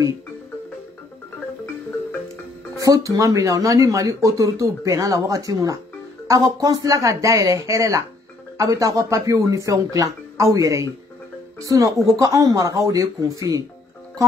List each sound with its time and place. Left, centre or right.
2.8 s speech: right